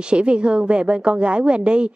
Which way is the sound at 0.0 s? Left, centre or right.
Right.